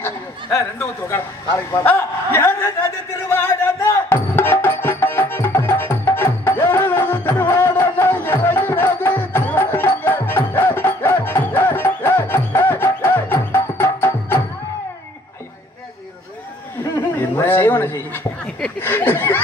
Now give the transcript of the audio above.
ரெண்டு ஊத்து உட்கார. திருவாடனா. என்ன செய்வன செய்.